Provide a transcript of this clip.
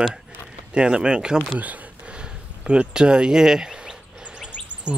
Down at Mount Compass. But yeah.